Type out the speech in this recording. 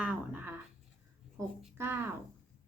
นะคะ 69